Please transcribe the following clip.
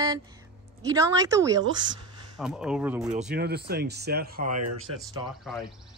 You don't like the wheels. I'm over the wheels. You know, this thing set higher, set stock height.